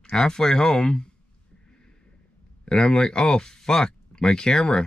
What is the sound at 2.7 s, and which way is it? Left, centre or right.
Speech, centre.